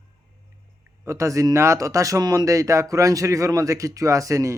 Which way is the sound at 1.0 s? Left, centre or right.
Right.